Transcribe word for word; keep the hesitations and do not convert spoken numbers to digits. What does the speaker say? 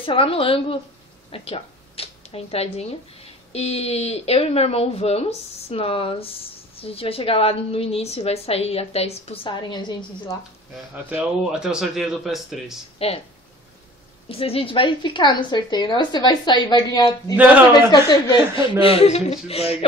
Ser lá no ângulo, aqui ó, a entradinha. E eu e meu irmão vamos, nós... A gente vai chegar lá no início e vai sair até expulsarem a gente de lá. É, até o, até o sorteio do P S três. É. A gente vai ficar no sorteio, não? Você vai sair, vai ganhar igual Não. você fez com a T V. Não, a gente vai ganhar.